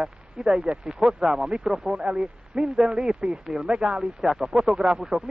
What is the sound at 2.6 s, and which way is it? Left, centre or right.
Speech, right.